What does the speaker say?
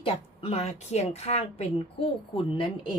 จะมาเคียงข้างเป็นคู่คุณนั่นเอ